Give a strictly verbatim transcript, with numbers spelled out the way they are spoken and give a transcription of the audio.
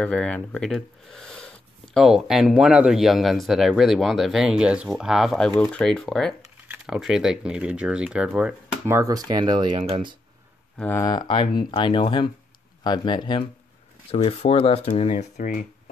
Very underrated. Oh, and one other Young Guns that I really want that if any of you guys have, I will trade for it. I'll trade like maybe a jersey card for it. Marco Scandella Young Guns. Uh, I've, I know him. I've met him. So we have four left and we only have three.